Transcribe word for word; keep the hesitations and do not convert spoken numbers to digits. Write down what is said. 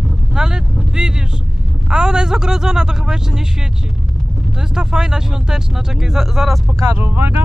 No ale widzisz, a ona jest ogrodzona, to chyba jeszcze nie świeci. To jest ta fajna świąteczna, czekaj, za, zaraz pokażę, uwaga.